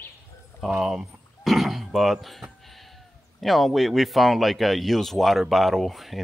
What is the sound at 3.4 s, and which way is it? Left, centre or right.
Speech, centre.